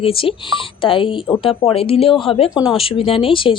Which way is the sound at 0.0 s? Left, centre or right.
Left.